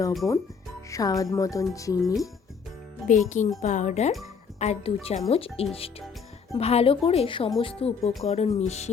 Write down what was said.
লবণ, স্বাদ মতন চিনি, বেকিং পাউডার আর 2 চামচ ইস্ট। ভালো করে সমস্ত উপকরণ মিশিয়ে।